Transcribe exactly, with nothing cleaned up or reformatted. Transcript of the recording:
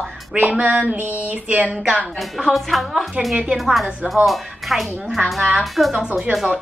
Raymond Lee 仙港，好长哦。签约电话的时候，开银行啊，各种手续的时候。